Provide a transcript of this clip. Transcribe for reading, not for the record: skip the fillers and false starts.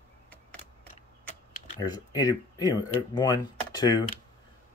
There's 1, 2,